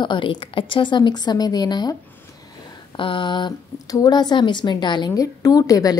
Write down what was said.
और एक अच्छा सा मिक्स हमें देना है। थोड़ा सा हम इसमें डालेंगे 2 टेबल।